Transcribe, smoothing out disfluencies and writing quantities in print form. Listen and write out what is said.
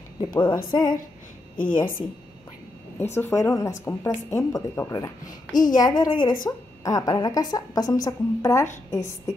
Le puedo hacer y así. Bueno, esas fueron las compras en Bodega Aurrera. Y ya de regreso para la casa pasamos a comprar.